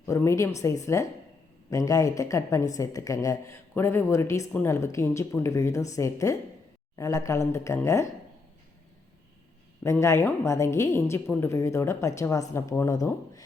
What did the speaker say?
ஒரு மீடியம் சைஸில் வெங்காயத்தை கட் பண்ணி சேர்த்துக்கங்க. கூடவே ஒரு டீஸ்பூன் அளவுக்கு இஞ்சி பூண்டு விழுதும் சேர்த்து நல்லா கலந்துக்கங்க. வெங்காயம் வதங்கி இஞ்சி பூண்டு விழுதோட பச்சை வாசனை போனதும்.